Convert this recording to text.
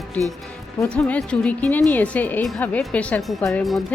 প্রথমে চুড়ি কিনে নিয়ে এসে এইভাবে প্রেসার কুকারের মধ্যে।